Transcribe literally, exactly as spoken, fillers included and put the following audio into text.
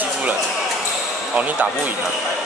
欺负人。哦，你打不赢啊。